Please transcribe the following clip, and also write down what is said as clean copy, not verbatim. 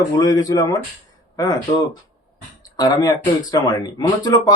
ভুল হয়ে গেছিলো আমার। হ্যাঁ, তো আর আমি একটা এক্সট্রা মারিনি, মনে হচ্ছিল।